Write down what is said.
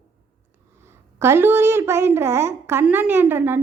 கல்லூரியில் பயின்ற கண்ணன் என்ற.